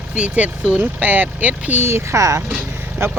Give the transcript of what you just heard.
4708 SP ค่ะ แล้วก็